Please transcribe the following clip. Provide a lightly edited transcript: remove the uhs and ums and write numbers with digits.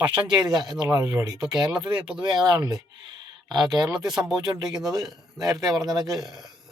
പക്ഷം ചേരുക എന്നുള്ള പരിപാടി. ഇപ്പോൾ കേരളത്തിൽ പൊതുവേ അതാണല്ലേ കേരളത്തിൽ സംഭവിച്ചുകൊണ്ടിരിക്കുന്നത്. നേരത്തെ പറഞ്ഞ കണക്ക്.